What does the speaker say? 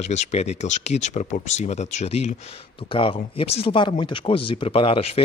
Às vezes pedem aqueles kits para pôr por cima da tejadilho do carro. E é preciso levar muitas coisas e preparar as